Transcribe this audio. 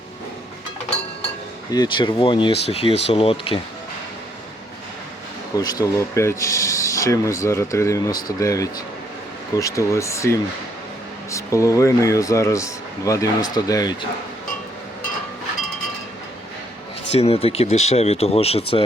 Є червоні, є сухі, є солодкі. Коштувало 5 з чимось, зараз 3,99. Коштувало 7 з половиною, зараз 2,99. Ціни такі дешеві, того що це.